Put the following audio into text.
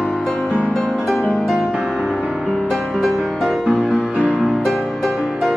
(no speech)